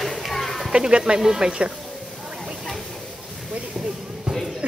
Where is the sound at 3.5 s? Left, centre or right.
Right.